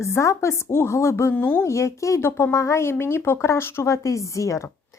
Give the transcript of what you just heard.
Запис у глибину, який допомагає мені покращувати зір.